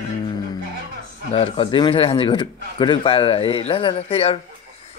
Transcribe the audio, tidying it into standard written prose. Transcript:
ल कति मिठो खान्छ घुटुक घुटुक पारेर है। ल ल ल फेरि अरू।